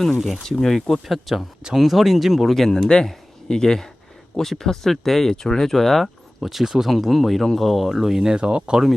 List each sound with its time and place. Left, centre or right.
0.4 s speech: centre
2.6 s speech: centre
8.4 s speech: right